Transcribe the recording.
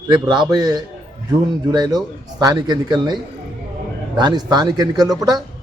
రేపు రాబోయే జూన్ జూలైలో స్థానిక ఎన్నికలున్నాయి. దాని స్థానిక ఎన్నికల్లో కూడా.